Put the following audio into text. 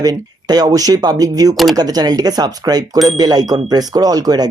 তাই অবশ্যই public view Kolkata চ্যানেলটিকে সাবস্ক্রাইব করে bell icon press করে অল করে রাখবেন।